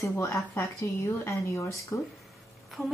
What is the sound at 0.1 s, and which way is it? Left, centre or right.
Speech, left.